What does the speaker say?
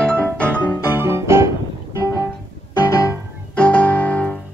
(no speech)